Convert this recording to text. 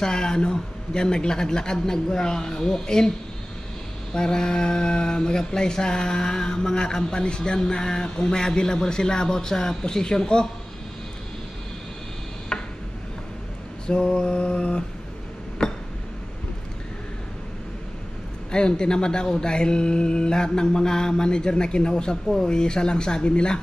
Sa ano, diyan naglakad-lakad, nag walk in para mag-apply sa mga companies diyan na kung may available sila about sa position ko. So ayun, tinamad ako dahil lahat ng mga manager na kinausap ko, isa lang sabi nila.